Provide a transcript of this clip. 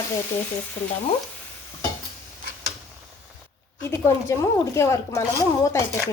అయితే వేసేసుకుందాము. ఇది కొంచెము ఉడికే వరకు మనము మూత అయితే.